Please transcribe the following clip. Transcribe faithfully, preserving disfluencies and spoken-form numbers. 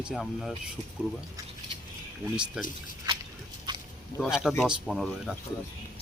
হচ্ছে আপনার শুক্রবার উনিশ তারিখ দশটা দশ পনেরো রাত্রি।